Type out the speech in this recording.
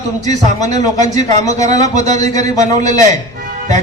तुमची सामान्य लोकांची कामं करायला पदाधिकारी बनवलेले आहे.